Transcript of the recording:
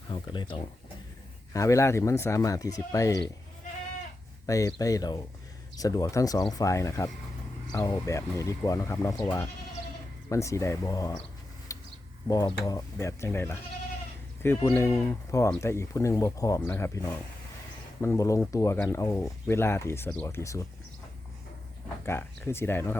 เฮาก็เลยต้องหาเวลาที่มันสามารถที่สิไปเราสะดวกทั้งสองฝ่ายนะครับ เอาแบบนี้ดีกว่าเนาะครับเนาะเพราะว่ามันสิได้บ่แบบจังใดล่ะ คือผู้หนึ่งพร้อมแต่อีกผู้หนึ่งบ่พร้อมนะครับ พี่น้อง มันบ่ลงตัวกันเอาเวลาที่สะดวกที่สุดกะคือสิได้เนาะครับ